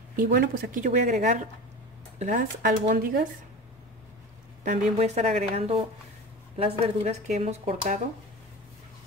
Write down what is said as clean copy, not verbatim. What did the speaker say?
Y bueno, pues aquí yo voy a agregar las albóndigas. También voy a estar agregando las verduras que hemos cortado.